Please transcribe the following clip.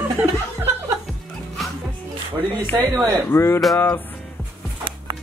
What did you say to him? Rudolph.